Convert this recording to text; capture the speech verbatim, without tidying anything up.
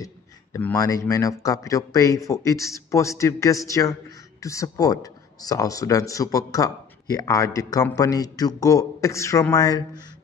The management of Capital Pay for its positive gesture to support South Sudan Super Cup. He urged the company to go extra mile.